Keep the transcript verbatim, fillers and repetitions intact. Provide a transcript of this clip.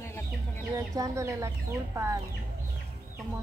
Y echándole la culpa al, como